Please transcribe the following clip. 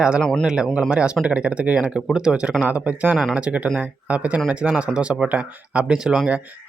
அதெல்லாம் ஒன்றும் இல்லை, உங்களை மாதிரி ஹஸ்பண்ட் கிடைக்கிறதுக்கு எனக்கு கொடுத்து வச்சிருக்கணும், அதை பற்றி தான் நான் நினச்சிக்கிட்டு இருந்தேன், அதை பற்றி நினச்சி தான் நான் சந்தோஷப்பட்டேன் அப்படின்னு சொல்லுவாங்க.